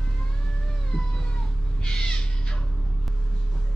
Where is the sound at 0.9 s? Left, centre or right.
Centre.